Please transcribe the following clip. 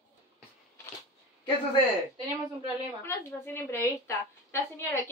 ¿Qué sucede? Tenemos un problema. Una situación imprevista. La señora.